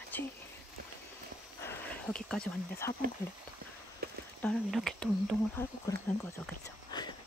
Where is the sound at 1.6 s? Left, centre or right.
Centre.